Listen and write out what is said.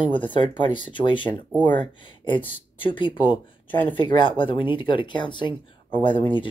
With a third party situation, or it's two people trying to figure out whether we need to go to counseling or whether we need to